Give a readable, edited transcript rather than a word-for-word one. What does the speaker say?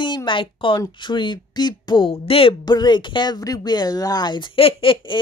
My country people, day break, everywhere light.